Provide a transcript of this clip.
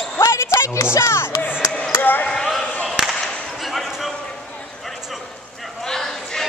Way to take your shots.